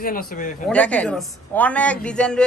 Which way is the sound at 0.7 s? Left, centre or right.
Centre.